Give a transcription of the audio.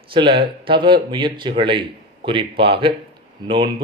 சில தவ முயற்சிகளை, குறிப்பாக நோன்பு.